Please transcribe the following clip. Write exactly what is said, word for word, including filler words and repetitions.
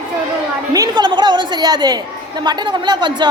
மீன் குழம்பு கூட ஒன்றும் செய்யாது. இந்த மட்டன் குழம்புலாம் கொஞ்சம்.